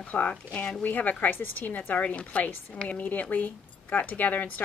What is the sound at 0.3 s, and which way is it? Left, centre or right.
Speech, centre.